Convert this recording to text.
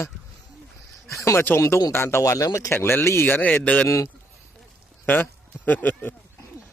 มาชมทุ่งทานตะวันแล้วมาแข่งแรลลี่กันไงเดิน ฮะ